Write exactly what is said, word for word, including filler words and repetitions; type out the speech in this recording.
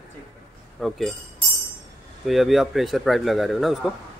Okay, तो ये अभी आप प्रेशर पाइप लगा रहे हो ना उसको?